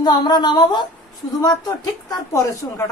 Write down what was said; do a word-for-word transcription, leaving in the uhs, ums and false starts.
কিন্তু আমরা নামাবো শুধুমাত্র ঠিক তার পরের সংখ্যাটা।